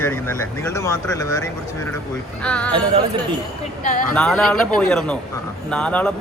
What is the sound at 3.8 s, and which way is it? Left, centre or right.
Speech, left.